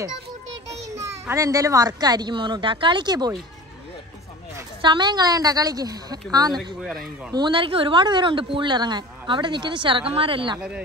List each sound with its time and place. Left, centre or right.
0.9 s speech: centre
4.6 s speech: centre
6.8 s a man's voice: centre
7.3 s speech: centre